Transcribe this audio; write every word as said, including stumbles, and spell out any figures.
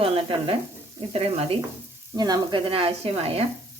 വന്നിട്ടുണ്ട്. ഇത്രയും മതി. ഇനി നമുക്കിതിനാവശ്യമായ